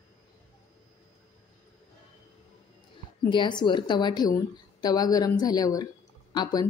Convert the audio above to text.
गॅसवर तवा ठेवून तवा गरम झाल्यावर आपण.